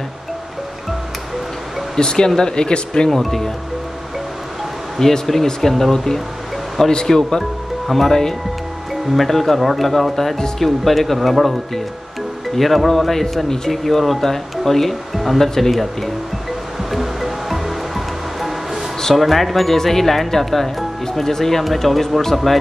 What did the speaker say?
इसके अंदर एक स्प्रिंग होती है, ये स्प्रिंग इसके अंदर होती है और इसके ऊपर हमारा ये मेटल का रॉड लगा होता है जिसके ऊपर एक रबड़ होती है। ये रबड़ वाला हिस्सा नीचे की ओर होता है और ये अंदर चली जाती है। सोलेनाइड में जैसे ही लाइन जाता है, इसमें जैसे ही हमने 24 वोल्ट सप्लाई।